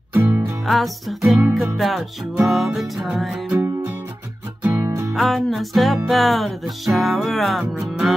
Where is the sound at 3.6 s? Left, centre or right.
Right.